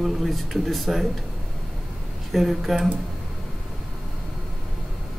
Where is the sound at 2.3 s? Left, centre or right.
Centre.